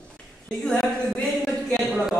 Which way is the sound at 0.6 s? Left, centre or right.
Centre.